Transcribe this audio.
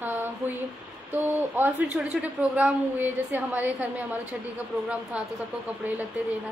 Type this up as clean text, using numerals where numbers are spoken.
हुई। तो और फिर छोटे छोटे प्रोग्राम हुए, जैसे हमारे घर में हमारा छठी का प्रोग्राम था तो सबको कपड़े लत्ते देना।